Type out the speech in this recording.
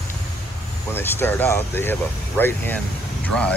When they start out, they have a right-hand drive.